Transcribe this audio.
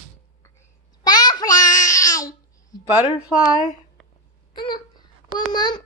Butterfly. Butterfly? Well, Mom.